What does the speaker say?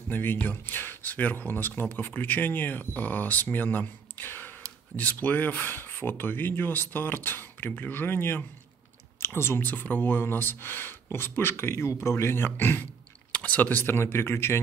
На видео. Сверху у нас кнопка включения, смена дисплеев, фото, видео, старт, приближение, зум цифровой у нас, ну, вспышка и управление. С этой стороны переключение.